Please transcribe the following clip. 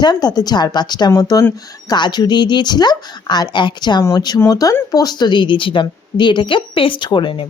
তাতে 4-5টা মতন কাজু দিয়ে দিয়েছিলাম আর 1 চামচ মতন পোস্ত দিয়ে দিয়েছিলাম। দিয়ে এটাকে পেস্ট করে নেব।